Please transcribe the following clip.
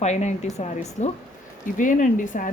590 శారీస్లో. ఇవేనండి.